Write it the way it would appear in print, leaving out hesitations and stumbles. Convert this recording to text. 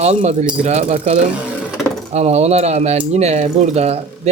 Almadı Libra. Bakalım. Ama ona rağmen yine burada.